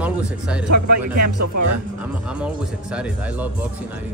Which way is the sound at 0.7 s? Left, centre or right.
Right.